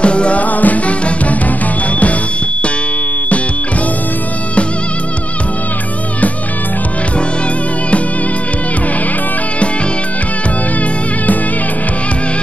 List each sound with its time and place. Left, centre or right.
0.0 s music: left
0.4 s music: left